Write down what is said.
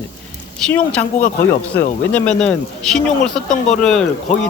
신용 잔고가 거의 없어요. 왜냐면은 신용을 썼던 거를 거의